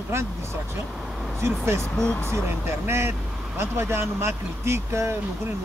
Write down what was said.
Grande distraction sur Facebook, sur Internet, bantu badi anu ma critiques, nunku ne.